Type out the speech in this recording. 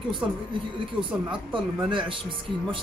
اللي كيوصل معطل ما ناعش مسكين ما.